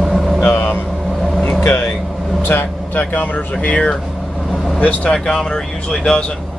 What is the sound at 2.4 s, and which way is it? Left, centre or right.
Speech, left.